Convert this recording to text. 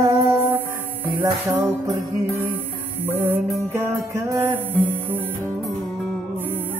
Bila kau pergi meninggalkanku.